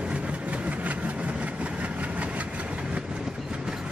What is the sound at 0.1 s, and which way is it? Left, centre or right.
Vehicle, right.